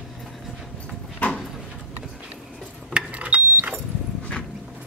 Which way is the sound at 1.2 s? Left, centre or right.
Left.